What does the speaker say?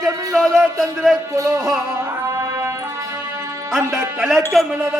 இல்லாத தந்திர குலம், அந்த கலக்கமில்லாத.